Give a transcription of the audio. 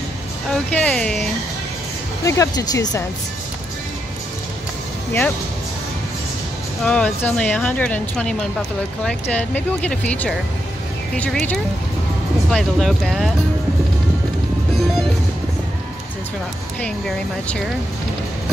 Okay. Look up to 2 cents. Yep. Oh, it's only 121 buffalo collected. Maybe we'll get a feature. Feature, feature? We'll play the low bet. Since we're not paying very much here.